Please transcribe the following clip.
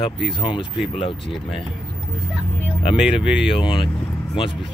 Help these homeless people out here, man. I made a video on it once before.